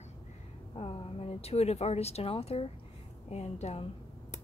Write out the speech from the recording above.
I'm an intuitive artist and author, and